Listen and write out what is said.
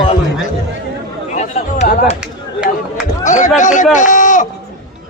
Good bat, good bat.